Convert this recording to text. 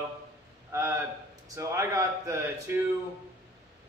So I got the two.